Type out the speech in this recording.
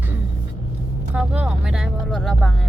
เขาก็ออกไม่ได้เพราะรถเราบังไง